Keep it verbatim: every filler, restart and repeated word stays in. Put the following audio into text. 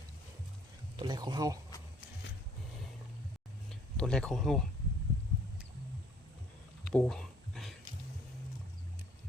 ตัวแรกของเฮา ตัวแรกของเฮา ปู